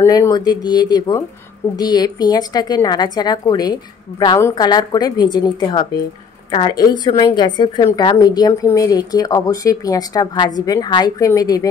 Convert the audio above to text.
ফোড়নের মধ্যে দিয়ে দেব। দিয়ে পেঁয়াজটাকে নাড়াচাড়া করে ব্রাউন কালার করে ভেজে নিতে হবে। আর এই সময় গ্যাসের ফ্লেমটা মিডিয়াম ফ্লেমে রেখে অবশ্যই পেঁয়াজটা ভাজবেন, হাই ফ্লেমে দেবেন।